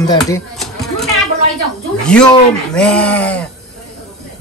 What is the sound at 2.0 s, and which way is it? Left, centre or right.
Speech, centre.